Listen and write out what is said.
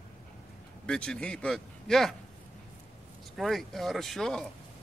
Bitchin' heat, but yeah, it's great. Хорошо.